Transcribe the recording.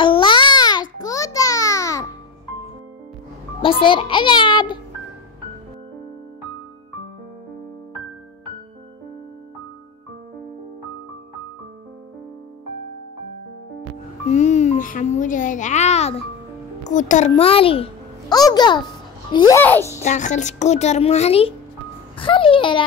الله، سكوتر، بصير ألعب. حمودة يلعب. سكوتر مالي، أوقف. ليش تاخذ سكوتر مالي؟ خليه يلعب.